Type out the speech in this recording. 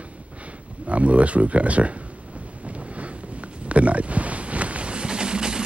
I'm Louis Rukeyser. Good night.